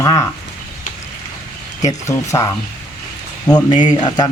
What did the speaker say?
5 703งวดนี้อาจารย์